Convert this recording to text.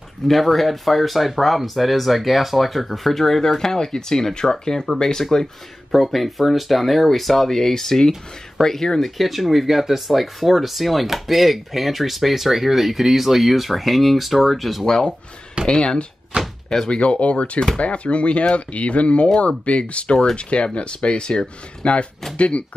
Never had fireside problems. That is a gas electric refrigerator there, kind of like you'd see in a truck camper, basically. Propane furnace down there. We saw the AC. Right here in the kitchen, we've got this like floor to ceiling big pantry space right here that you could easily use for hanging storage as well. And as we go over to the bathroom, we have even more big storage cabinet space here. Now, I didn't